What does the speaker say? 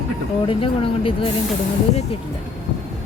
റോഡിന്റെ ഗുണം കൊണ്ട് ഇതുവരെയും കൊടുങ്ങല്ലൂർ എത്തിയിട്ടില്ല.